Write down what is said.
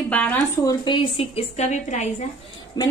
1200 रुपये इसका भी प्राइस है। मैंने।